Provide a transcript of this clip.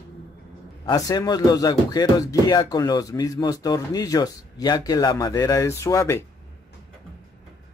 Hacemos los agujeros guía con los mismos tornillos, ya que la madera es suave.